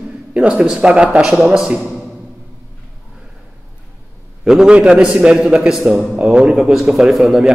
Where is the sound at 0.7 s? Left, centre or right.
Centre.